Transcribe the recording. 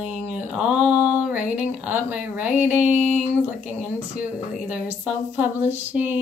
It all, writing up my writings, looking into either self-publishing.